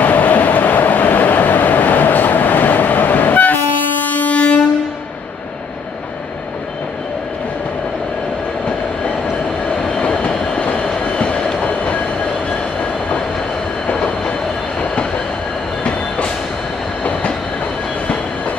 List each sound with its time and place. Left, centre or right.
0.0 s train: left
3.5 s wind instrument: left
9.9 s train: left